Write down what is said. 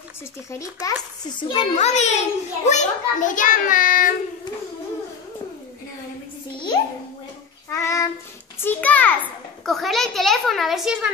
Sus tijeritas, su super móvil. ¡Uy! Le llama. ¿Sí? Ah, chicas, coger el teléfono a ver si os van.